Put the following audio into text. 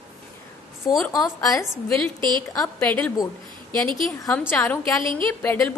Four of us will take a paddle boat, यानी कि हम चारों क्या लेंगे, पैडल।